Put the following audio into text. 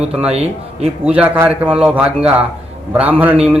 జరుగుతున్నాయి. ఈ పూజా కార్యక్రమంలో భాగంగా బ్రాహ్మణ.